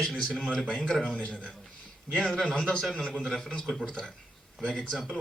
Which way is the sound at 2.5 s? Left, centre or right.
Centre.